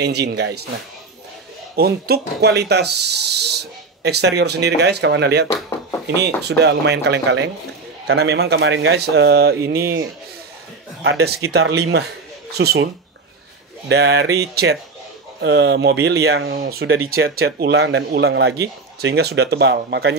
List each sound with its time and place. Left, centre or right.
0.0 s speech: right
1.8 s speech: right
5.5 s speech: centre
6.0 s speech: right
11.1 s speech: right